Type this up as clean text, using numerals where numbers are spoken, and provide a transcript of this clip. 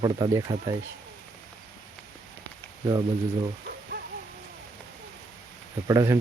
પડતા દેખાતા છે. જો આ બધું જો પડે છે.